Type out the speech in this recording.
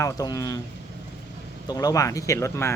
ตรงระหว่างที่เข็นรถมา